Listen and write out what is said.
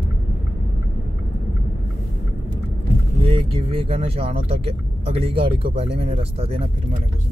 ये give way का निशान होता है कि अगली गाड़ी को पहले मैंने रास्ता देना, फिर मैंने गुजरना।